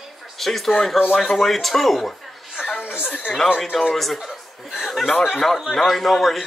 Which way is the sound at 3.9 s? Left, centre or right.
Centre.